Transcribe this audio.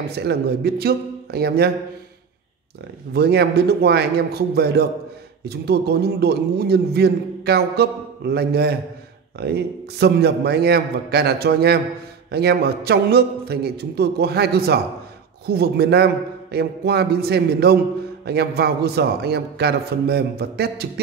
Sẽ là người biết trước anh em nhé. Đấy, với anh em bên nước ngoài anh em không về được thì chúng tôi có những đội ngũ nhân viên cao cấp lành nghề. Đấy, xâm nhập mà anh em và cài đặt cho anh em. Anh em ở trong nước thì chúng tôi có hai cơ sở, khu vực miền Nam anh em qua bến xe miền Đông, anh em vào cơ sở anh em cài đặt phần mềm và test trực tiếp.